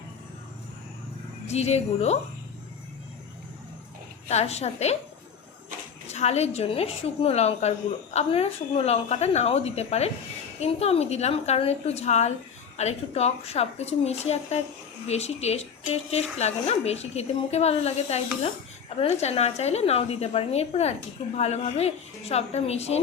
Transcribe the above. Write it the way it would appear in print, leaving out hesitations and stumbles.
জিরে গুঁড়ো, তার সাথে ঝালের জন্য শুকনো লঙ্কার গুঁড়ো। আপনারা শুকনো লঙ্কাটা নাও দিতে পারেন, কিন্তু আমি দিলাম কারণ একটু ঝাল আর একটু টক সব কিছু মিশিয়ে একটা বেশি test test test লাগে না, বেশি খেতে মুখে ভালো লাগে, তাই দিলাম। আপনারা না চাইলে নাও দিতে পারেন। এরপর আর কি খুব ভালোভাবে সবটা মিশিয়ে।